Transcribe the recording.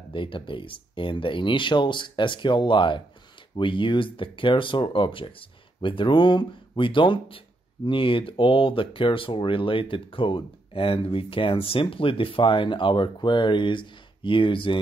Database. In the initial SQLite, we used the cursor objects. With Room, we don't need all the cursor related code, and we can simply define our queries using